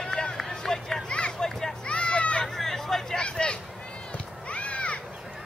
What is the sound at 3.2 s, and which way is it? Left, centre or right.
Vehicle, left.